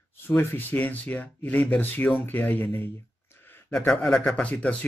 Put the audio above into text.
su eficiencia y la inversión que hay en ella. A la capacitación.